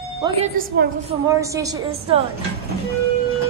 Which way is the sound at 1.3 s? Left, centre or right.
Centre.